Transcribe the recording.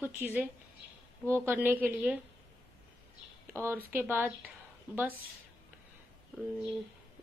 कुछ चीज़ें वो करने के लिए। और उसके बाद बस।